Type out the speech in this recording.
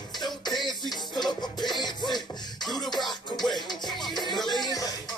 Don't dance, we just pull up our pants and do the rock away. Now lean back.